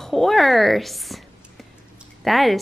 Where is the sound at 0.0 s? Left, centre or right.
Centre.